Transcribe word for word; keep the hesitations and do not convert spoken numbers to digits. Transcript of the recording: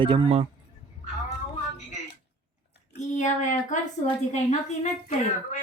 જમવા. ઈ હવે કરશું, હજી કઈ નક્કી નથી કર્યું.